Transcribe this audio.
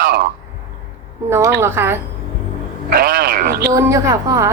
น้องเหรอคะ เออ อีกโดนอยู่ค่ะพ่อ